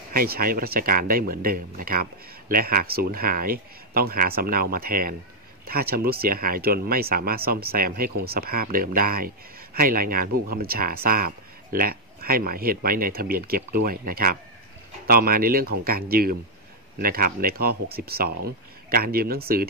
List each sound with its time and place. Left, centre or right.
0.1 s speech: right